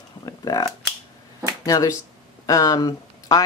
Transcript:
Like that. Now there's, I